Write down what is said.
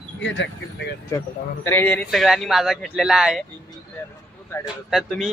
तर यांनी सगळ्यांनी माझा घेतलेला आहे. तर तुम्ही.